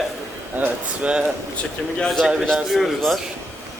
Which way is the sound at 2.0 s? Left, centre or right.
Centre.